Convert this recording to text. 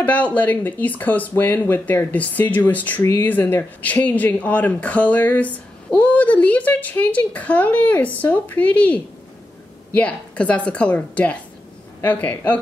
About letting the East Coast win with their deciduous trees and their changing autumn colors. Ooh, the leaves are changing colors. So pretty. Yeah, because that's the color of death. Okay.